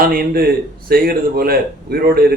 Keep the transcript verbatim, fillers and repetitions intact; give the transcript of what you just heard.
இன்று செய்கிறது போல உயிரோடு.